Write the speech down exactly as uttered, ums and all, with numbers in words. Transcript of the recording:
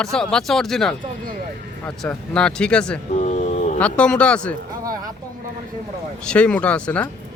বাচ্চা বাচ্চা অরিজিনাল। আচ্ছা, না ঠিক আছে, হাত পা মোটা আছে। হ্যাঁ ভাই, হাত পা মোটা মানে সেই মোটা ভাই। সেই মোটা আছে না?